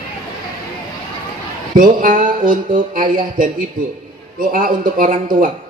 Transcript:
Doa untuk ayah dan ibu, doa untuk orang tua.